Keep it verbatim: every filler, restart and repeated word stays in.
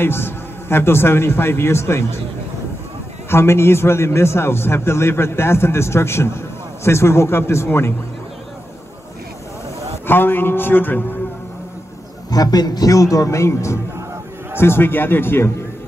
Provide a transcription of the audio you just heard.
Lives have those seventy-five years claimed? How many Israeli missiles have delivered death and destruction since we woke up this morning? How many children have been killed or maimed since we gathered here?